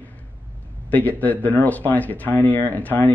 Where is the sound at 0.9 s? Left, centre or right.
Left.